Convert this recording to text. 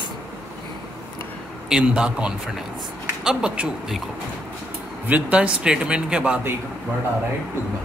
In the confidence. अब बच्चों देखो, with the statement के बाद एक वर्ड आ रहा है टू।